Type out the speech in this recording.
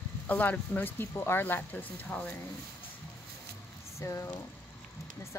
Most people are lactose intolerant. So this